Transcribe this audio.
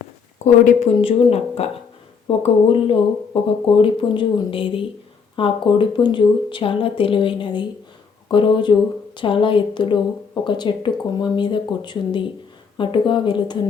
కోడిపుంజు నక్క. ఒక ఊళ్ళో ఒక కోడిపుంజు ఉండేది. ఆ కోడిపుంజు చాలా తెలివైనది. ఒకరోజు చాలా ఎత్తులో ఒక చెట్టు కొమ్మ మీద కూర్చుంది. అటుగా వెళుతున్న.